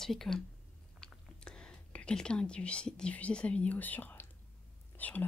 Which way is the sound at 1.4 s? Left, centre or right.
Centre.